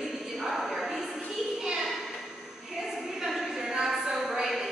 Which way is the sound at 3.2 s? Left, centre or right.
Centre.